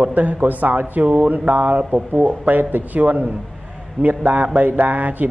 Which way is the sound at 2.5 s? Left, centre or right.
Right.